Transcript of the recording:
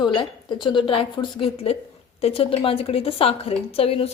ठेवला आहे. त्याच्यानंतर ड्रायफ्रूट्स घेतलेत. त्याच्यानंतर माझ्याकडे इथं साखर आहे चवीनुसार.